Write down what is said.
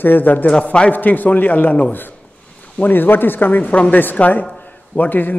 Says that there are five things only Allah knows. One is what is coming from the sky, what is in